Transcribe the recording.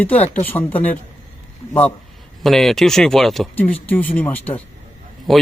তো একটা সন্তানের বাপ। মানে টিউশনি পড়াতো? টিউশনি মাস্টার। ওই।